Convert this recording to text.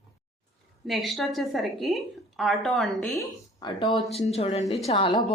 Next వచ్చేసరికి auto అండి. Auto వచ్చింది చూడండి, చాలా.